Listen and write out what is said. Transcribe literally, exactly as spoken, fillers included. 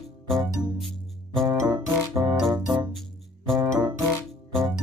(no speech)